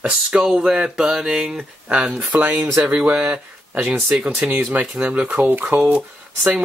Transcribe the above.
A skull there burning and flames everywhere. As you can see, it continues making them look all cool. Same.